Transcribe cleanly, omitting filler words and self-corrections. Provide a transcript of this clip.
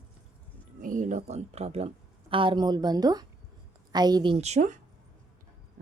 ಇಡೋಕ್ಕೊಂದು problem. Armhole ಬಂದು 5 ಇಂಚು.